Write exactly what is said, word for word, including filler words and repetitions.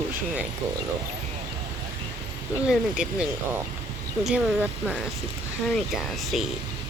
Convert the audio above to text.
สุไหงโกลก รถเร็วหนึ่งเจ็ดหนึ่งออกกรุงเทพอภิวัฒน์มา สิบห้านาฬิกาสี่